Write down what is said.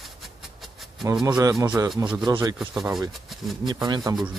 Może drożej kosztowały. Nie pamiętam, bo już